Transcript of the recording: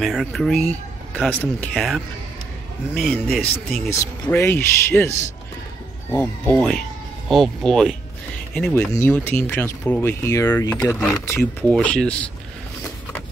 Mercury custom cab. Man, this thing is precious. Oh boy, oh boy. Anyway, new team transport over here. You got the two Porsches.